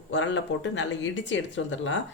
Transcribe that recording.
உரலில் போட்டு நல்லா இடித்து எடுத்துகிட்டு வந்துடலாம்.